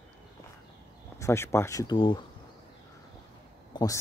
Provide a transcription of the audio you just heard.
Faz parte do